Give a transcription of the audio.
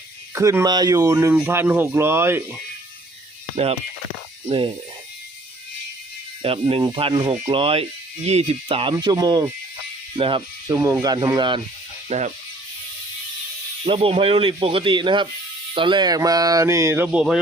ขึ้นมาอยู่1,600นะครับ นี่ นะครับ1,623ชั่วโมง นะครับ ชั่วโมงการทำงานนะครับ ระบบไฮดรอลิกปกตินะครับ ตอนแรกมานี่ระบบไฮ